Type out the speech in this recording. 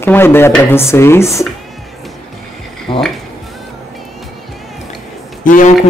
Aqui uma ideia para vocês. Ó. E é uma